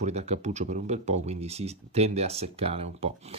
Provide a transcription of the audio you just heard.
Fuori dal cappuccio per un bel po', quindi si tende a seccare un po'.